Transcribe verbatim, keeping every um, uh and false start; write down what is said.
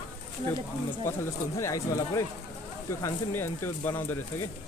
त्यो पत्थर जस्तो हुन्छ नि आइसवाला पुरै, त्यो खान्छौँ नि, अनि त्यो बनाउँदो रहेछ कि।